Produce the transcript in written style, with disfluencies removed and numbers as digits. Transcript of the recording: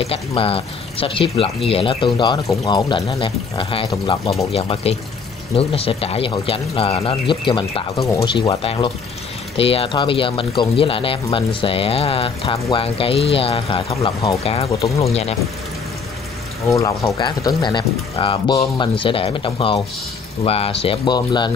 Cái cách mà sắp xếp lọc như vậy nó tương đối nó cũng ổn định đó anh em. Hai thùng lọc và một dàn ba kỳ, nước nó sẽ trải vào hồ chánh là nó giúp cho mình tạo cái nguồn oxy hòa tan luôn. Thì thôi bây giờ mình cùng với lại anh em mình sẽ tham quan cái hệ thống lọc hồ cá của Tuấn luôn nha anh em. Hồ lọc hồ cá của Tuấn này anh em, bơm mình sẽ để bên trong hồ và sẽ bơm lên.